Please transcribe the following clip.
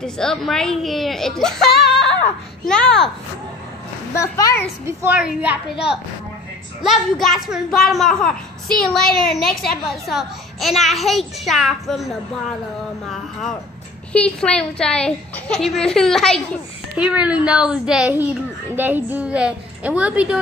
This up right here at the No. But first, before we wrap it up, love you guys from the bottom of my heart. See you later in the next episode. And I hate Shy from the bottom of my heart. He's playing with y'all. He really like it. He really knows that he do that. And we'll be doing.